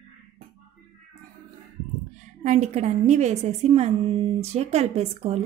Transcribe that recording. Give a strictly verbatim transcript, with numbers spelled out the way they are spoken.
And ఇక్కడ అన్నీ వేసేసి మంచిగా కలిపేసుకోవాలి.